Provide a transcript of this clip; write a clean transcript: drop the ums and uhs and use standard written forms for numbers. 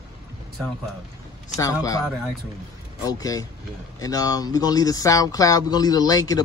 SoundCloud. SoundCloud and iTunes. Okay. Yeah. And we're gonna leave the SoundCloud. We're gonna leave the link in the